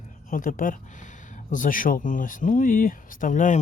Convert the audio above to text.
От тепер защелкнулось. Ну і вставляємо.